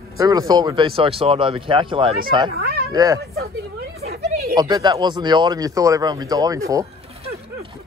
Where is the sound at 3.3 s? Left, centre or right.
Right.